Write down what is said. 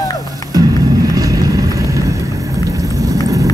(no speech)